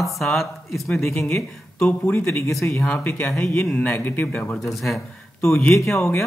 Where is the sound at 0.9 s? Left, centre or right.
Left.